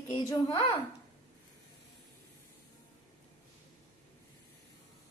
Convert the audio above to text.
કેજો. હા.